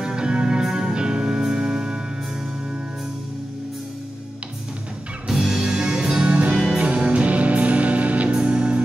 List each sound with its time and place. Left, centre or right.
0.0 s music: centre
5.3 s music: centre